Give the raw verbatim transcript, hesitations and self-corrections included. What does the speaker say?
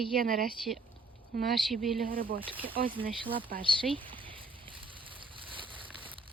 Є нарешті наші білі грибочки. Ось знайшла перший.